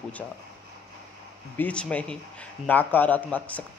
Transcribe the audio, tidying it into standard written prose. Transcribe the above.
पूजा। बीच में ही नकारात्मक।